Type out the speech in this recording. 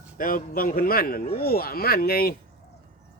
แต่บางคนม่านนั่นอู้ม่านไง